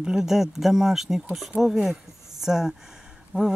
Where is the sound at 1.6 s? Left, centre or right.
Centre.